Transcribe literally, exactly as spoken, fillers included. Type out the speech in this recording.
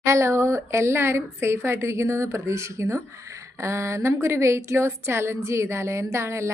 Hello, എല്ലാവരും സേഫായിട്ടിരിക്കുന്നു എന്ന് പ്രതീക്ഷിക്കുന്നു. ആ, നമുക്കൊരു weight loss challenge ചെയ്താലോ? എന്താണ്?